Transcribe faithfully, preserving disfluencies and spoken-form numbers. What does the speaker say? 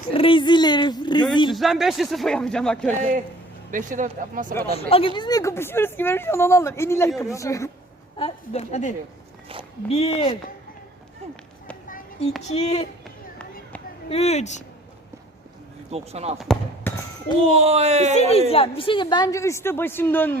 Rezil herif, rezil. Göğüsüzden beşe sıfır yapacağım bak köyde. beşe dört yapmazsa kadar değil. Aga biz niye kapışıyoruz ki? Ben şu an onu anlamadım. En iyiler kapışıyor. Ha, dön, hadi. Bir. İki. Üç. doksan altı. Oy. Bir şey diyeceğim. Bir şey diyeceğim. Bence üçte başın dönmüyor.